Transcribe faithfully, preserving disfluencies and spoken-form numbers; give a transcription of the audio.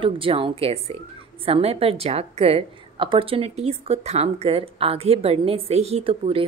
रुक जाऊं कैसे? समय पर जाग कर, अपॉर्चुनिटीज़ को थाम कर आगे बढ़ने से ही तो पूरे।